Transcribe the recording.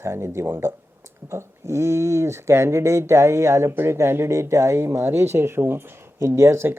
സാന്നിധ്യമുണ്ട്. അപ്പോൾ ഈ കാൻഡിഡേറ്റായി, ആലപ്പുഴ കാൻഡിഡേറ്റായി മാറിയ ശേഷവും ഇന്ത്യ.